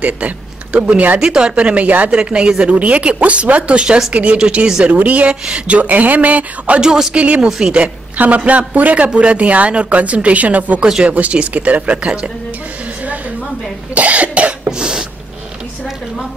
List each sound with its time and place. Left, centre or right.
0.7 s a sound: right
1.2 s speech: centre
2.0 s speech: centre
5.3 s a sound: right
6.8 s a woman's voice: centre
7.2 s speech: right
7.4 s a woman's voice: centre
7.7 s a woman's voice: right
10.8 s a woman's voice: centre
11.1 s speech: right
13.9 s cough: right
14.7 s throat clearing: centre